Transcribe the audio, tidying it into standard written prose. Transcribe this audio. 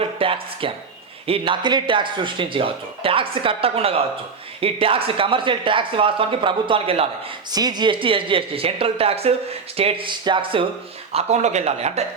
Tax scam. ఈ నకిలీ tax సృష్టించి కావచ్చు, ట్యాక్స్ కట్టకుండా కావచ్చు. ఈ tax commercial tax వాస్తవానికి ప్రభుత్వానికి వెళ్ళాలి. CGST, SGST, central tax, state tax అకౌంట్లోకి వెళ్ళాలి. అంటే